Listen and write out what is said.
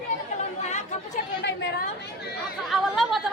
కంప చెట్లు ఉన్నాయి మేడం. ఆ వల్ల.